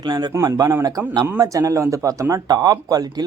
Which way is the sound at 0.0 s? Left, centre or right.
Right.